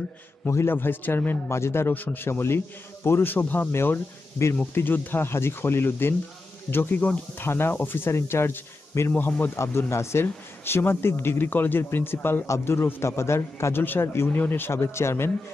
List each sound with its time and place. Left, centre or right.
0.7 s a man's voice: left
1.5 s a man's voice: left
2.0 s a man's voice: left
8.1 s speech: left
9.1 s speech: left
9.6 s a man's voice: left
10.2 s a man's voice: left
12.4 s a man's voice: left
14.3 s a man's voice: left
14.8 s a man's voice: left